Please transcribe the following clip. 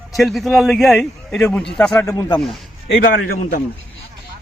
Selfie তোলার লেগেই এটা বুনছি, তাছাড়া এটা বুনতাম না, এই বাগান এটা বুনতাম না।